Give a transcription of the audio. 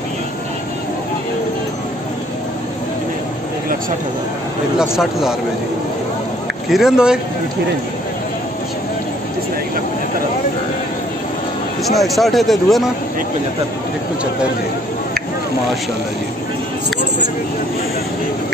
1,60,000। 1,60,000 रुपये जी। खीरे दोए? खीरे। इसना 1,75,000। इसना 1.60 है ते दुए ना? 1.75। 1.75 जी। माशाअल्लाह जी।